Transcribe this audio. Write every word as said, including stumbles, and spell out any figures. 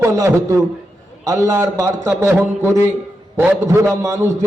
বলা হতো। আল্লাহর বার্তা বহন করে পথ ভোলা মানুষদের।